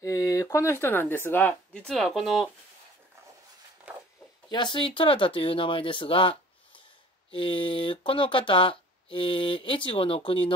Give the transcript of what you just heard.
この人なんですが、実はこの安井虎太という名前ですが、この方、越後の国の